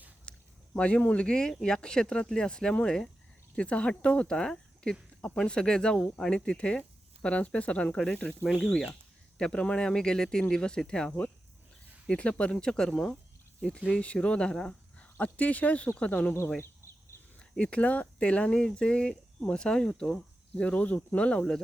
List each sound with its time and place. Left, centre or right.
0.3 s speech: left
8.6 s speech: centre
12.1 s speech: left
14.0 s speech: left
17.6 s speech: left